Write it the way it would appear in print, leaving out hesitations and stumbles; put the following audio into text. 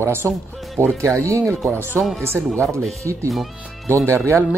Corazón, porque allí en el corazón es el lugar legítimo donde realmente